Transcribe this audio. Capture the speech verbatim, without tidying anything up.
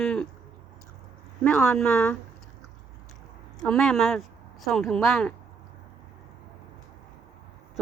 แม่ออนมา เอาแม่มาส่งถึงบ้าน